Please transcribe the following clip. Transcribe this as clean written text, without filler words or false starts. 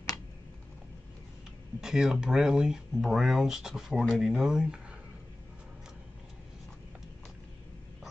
Caleb Brantley, Browns to 499.